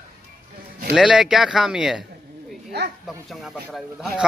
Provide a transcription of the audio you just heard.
لیلے کیا خامی ہے؟ ٻہوں چنڳا ٻکرا ہے۔